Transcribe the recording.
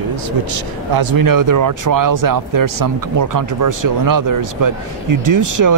Which, as we know, there are trials out there, some more controversial than others, but you do show